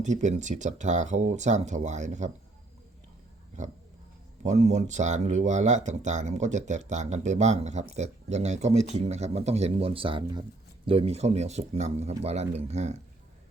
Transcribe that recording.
ที่เป็นศิษย์ศรัทธาเขาสร้างถวายนะครับ เพราะมวลสารหรือวาระต่างๆมันก็จะแตกต่างกันไปบ้างนะครับ แต่ยังไงก็ไม่ทิ้งนะครับ มันต้องเห็นมวลสารนะครับ โดยมีข้าวเหนียวสุกนำนะครับ วาระ15